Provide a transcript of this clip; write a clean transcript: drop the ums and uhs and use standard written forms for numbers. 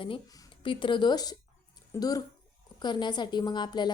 आणि पितृदोष दूर करण्यासाठी मग आपल्याला.